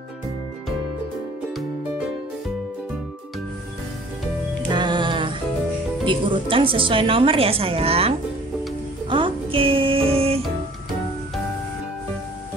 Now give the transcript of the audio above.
Nah, diurutkan sesuai nomor ya sayang. Oke.